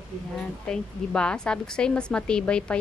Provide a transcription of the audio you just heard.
Yan, thank, di ba? Sabi ko sa'yo, mas matibay pa.